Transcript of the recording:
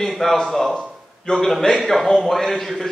$15,000. You're going to make your home more energy efficient.